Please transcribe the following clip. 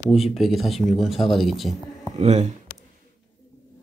50 빼기 46은 4가 되겠지. 네.